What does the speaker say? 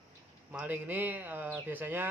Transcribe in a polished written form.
Maling ini biasanya.